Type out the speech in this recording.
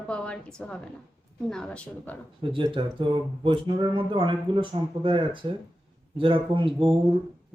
পাওয়ার কিছু হবে না। না, আবার শুরু করো। তো যেটা তো বৈষ্ণবের মধ্যে অনেকগুলো সম্প্রদায় আছে, যেরকম গৌড়।